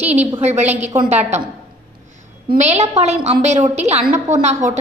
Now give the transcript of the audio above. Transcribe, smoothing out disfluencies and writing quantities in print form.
இனிப்புகள் வழங்கி கொண்டாட்டம். மேலப்பாளையம் அம்பை ரோட்டில் அன்னபூர்ணா ஹோட்டல்.